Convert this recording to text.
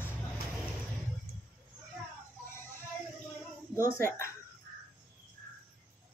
Dosa.